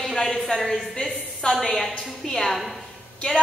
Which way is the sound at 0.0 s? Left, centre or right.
Centre.